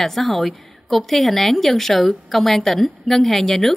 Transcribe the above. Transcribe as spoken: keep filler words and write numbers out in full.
Xã hội, Cục Thi hành án dân sự, Công an tỉnh, Ngân hàng Nhà nước.